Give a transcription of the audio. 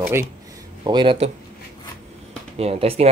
Okay. Okay na to. Yan, testing.